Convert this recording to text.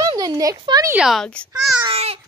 Welcome to Nick Funny Dogs. Hi.